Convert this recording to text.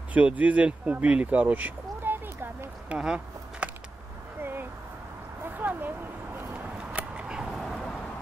Все, дизель убили, короче. Ага.